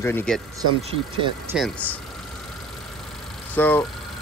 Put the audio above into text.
When you get some cheap tints. So